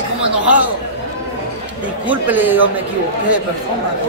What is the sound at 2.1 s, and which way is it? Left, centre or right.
Speech, centre.